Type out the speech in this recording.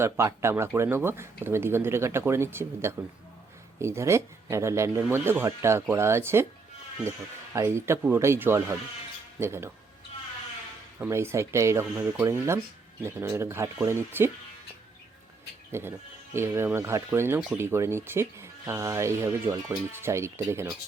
আর পাটটা আমরা করে নেবো। প্রথমে দিগন্ত রেখাটা করে নিচ্ছি। দেখুন এই ধারে একটা ল্যান্ডের মধ্যে ঘরটা করা আছে, দেখুন। আর এই দিকটা পুরোটাই জল হবে, দেখে নাও। আমরা এই সাইডটা এরকমভাবে করে নিলাম, দেখে নাও। এটা ঘাট করে নিচ্ছি, দেখে নাও। এইভাবে আমরা ঘাট করে নিলাম, খুঁটি করে নিচ্ছি, আর এইভাবে জল করে নিচ্ছি চারিদিকটা, দেখে নাও।